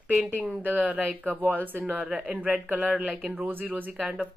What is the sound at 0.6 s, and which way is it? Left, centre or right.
Speech, right.